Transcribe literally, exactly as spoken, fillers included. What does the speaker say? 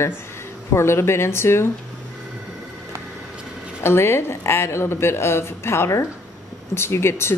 Pour a little bit into a lid, add a little bit of powder until you get to